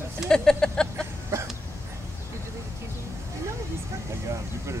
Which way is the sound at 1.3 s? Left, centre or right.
Right.